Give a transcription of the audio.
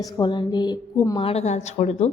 వేసుకోవాలండి, ఎక్కువ మాడగాల్చకూడదు.